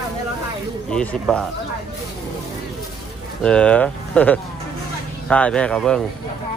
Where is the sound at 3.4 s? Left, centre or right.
Centre.